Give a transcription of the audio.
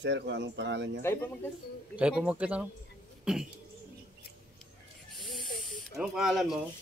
Sir, kung anong pangalan niya? Kayo pa magkita. Kayo po magkita, no? Anong pangalan mo?